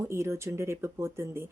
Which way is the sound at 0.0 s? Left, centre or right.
Right.